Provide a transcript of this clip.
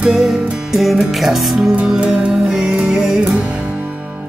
There in a castle in the air.